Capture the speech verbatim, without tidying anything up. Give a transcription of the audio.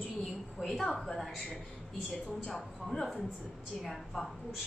军营回到荷兰时，一些宗教狂热分子竟然罔顾。